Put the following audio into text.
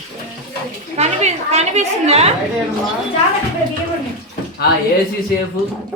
కనిపిస్తుందా? AC safe.